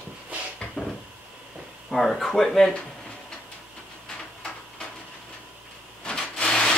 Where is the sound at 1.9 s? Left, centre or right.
Centre.